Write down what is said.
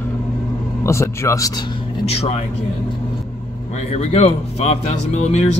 Let's adjust and try again. All right, here we go. 5,000 millimeters.